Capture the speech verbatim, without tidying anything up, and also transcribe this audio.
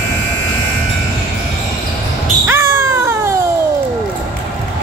Oh!